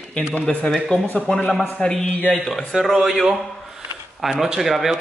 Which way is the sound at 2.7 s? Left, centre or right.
Centre.